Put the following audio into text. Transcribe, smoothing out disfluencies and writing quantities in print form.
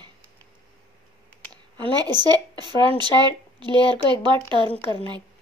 हमें इसे front side layer को एक बार टर्न करना है।